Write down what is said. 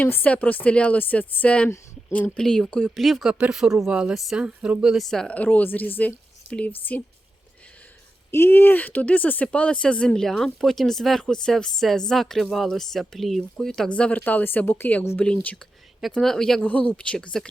Все простелялося це плівкою. Плівка перфорувалася, робилися розрізи в плівці. І туди засипалася земля, потім зверху це все закривалося плівкою, так заверталися боки, як в блінчик, як в голубчик.